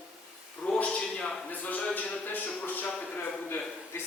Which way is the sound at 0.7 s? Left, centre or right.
Left.